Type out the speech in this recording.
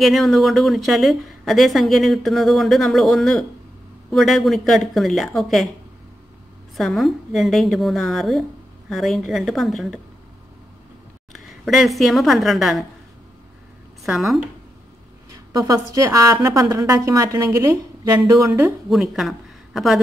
സംഖ്യനെ ഒന്ന് കൊണ്ട് ഗുണിച്ചാൽ അതേ സംഖ്യനെ കിട്ടുന്നത് കൊണ്ട് നമ്മൾ ഒന്ന് ഇവിടെ ഗുണിക്കാൻ എടുക്കുന്നില്ല. ഓക്കെ, സമം 2 × 3 6, 6 × 2 12. ഇവിടെ LCM 12 സമം. ഇപ്പോൾ ഫസ്റ്റ് 6നെ 12ആക്കി മാറ്റണമെങ്കിൽ 2 കൊണ്ട് ഗുണിക്കണം. അപ്പോൾ അത്